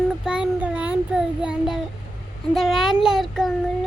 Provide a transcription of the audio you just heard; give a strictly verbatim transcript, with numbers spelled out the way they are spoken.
அங்கே பாருங்க, வேன் போகுது. அந்த அந்த வேனில் இருக்கவங்களும்.